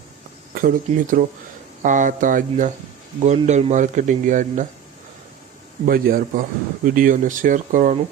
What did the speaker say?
ખેડૂત મિત્રો, આ હતા આજના ગોંડલ માર્કેટિંગ યાર્ડના બજાર પર. વિડીયોને શેર કરવાનું.